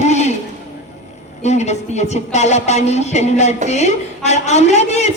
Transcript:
গুলি। ইংরেজ দিয়েছে কালাপানি, সেলুলার জেল, আর আমরা দিয়েছি।